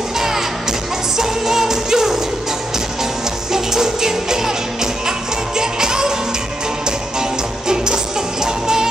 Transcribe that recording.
I'm so in love with you. You're too deep in, I can't get out. You're just a poor.